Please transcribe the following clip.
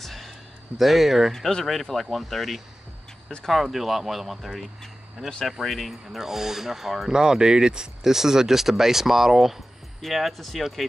They are. Those are rated for like 130. This car will do a lot more than 130. And they're separating, and they're old, and they're hard. No, dude, this is just a base model. Yeah, it's a CLK.